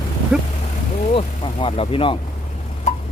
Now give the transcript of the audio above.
ฮึบโอ้มาหอดแล้วพี่น้อง